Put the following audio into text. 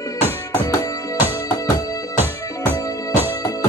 (no speech)